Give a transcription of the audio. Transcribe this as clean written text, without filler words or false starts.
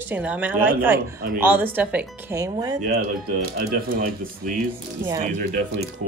Though. I mean, I like all the stuff it came with. Yeah, like I definitely like the sleeves. The sleeves are definitely cool.